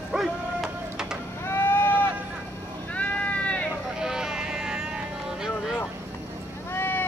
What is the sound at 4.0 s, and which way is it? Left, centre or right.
Sheep, centre.